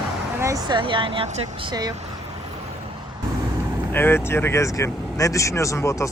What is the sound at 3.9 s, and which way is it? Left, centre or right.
Speech, centre.